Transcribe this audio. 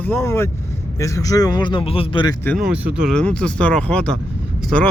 Зламувати, якщо його можна було зберегти. Ну, ось теж, ну це стара хата, стара.